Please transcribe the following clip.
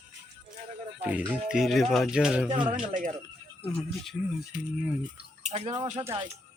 প্রীতির বাজার। একজন আমার সাথে আয়।